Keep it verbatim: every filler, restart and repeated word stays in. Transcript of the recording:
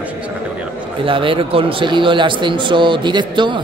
El haber conseguido el ascenso directo.